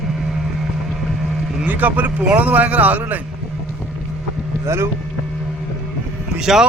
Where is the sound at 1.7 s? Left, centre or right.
Right.